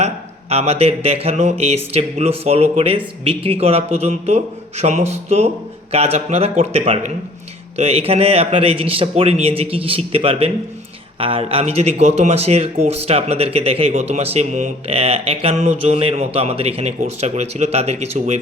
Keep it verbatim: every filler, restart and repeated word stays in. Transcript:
আমাদের দেখানো এই স্টেপগুলো ফলো করে বিক্রি করা পর্যন্ত সমস্ত কাজ আপনারা করতে পারবেন। তো এখানে আপনারা এই জিনিসটা পড়ে নিয়েন যে কী কী শিখতে পারবেন। আর আমি যদি গত মাসের কোর্সটা আপনাদেরকে দেখাই, গত মাসে মোট একান্ন জনের মতো আমাদের এখানে কোর্সটা করেছিল। তাদের কিছু ওয়েব।